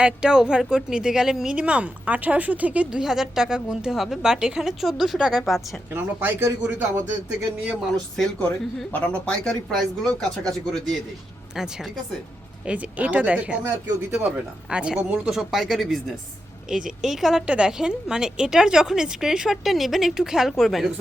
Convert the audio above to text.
একটা ওভারকোট নিতে গেলে মিনিমাম 1800 থেকে 2000 টাকা গুনতে হবে, বাট এখানে 1400 টাকায় পাচ্ছেন। কেন আমরা পাইকারি করি তো, আমাদের থেকে নিয়ে মানুষ সেল করে, বাট আমরা পাইকারি প্রাইসগুলো কাছাকাছি করে দিয়ে দিই। আচ্ছা, ঠিক আছে, এই যে এটা দেখেন, কমে আর কেউ দিতে পারবে না। আচ্ছা, মূলত সব পাইকারি বিজনেস। এই যে এই কালারটা দেখেন, মানে এটার যখন স্ক্রিনশটটা নেবেন একটু খেয়াল করবেন।